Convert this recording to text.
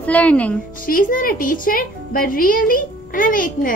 Learning. She's not a teacher, but really an awakener.